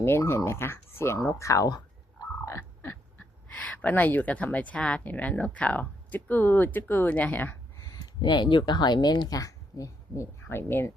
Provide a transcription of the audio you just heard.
เม่นเห็นไหมคะ เสียงนกเขา ป้าหน่อยอยู่กับธรรมชาติเห็นไหมนกเขาจุกูจุกูเนี่ยเห็นไหม เนี่ยอยู่กับหอยเม่นค่ะ นี่นี่หอยเม่น